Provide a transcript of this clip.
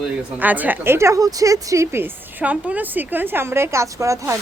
আচ্ছা, এটা হচ্ছে থ্রি পিস, সম্পূর্ণ সিকোয়েন্স আমরা কাজ করা থাকবে।